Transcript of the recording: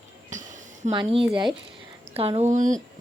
মানিয়ে যায়, কারণ।